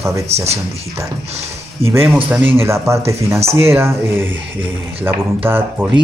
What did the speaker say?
Alfabetización digital. Y vemos también en la parte financiera, la voluntad política.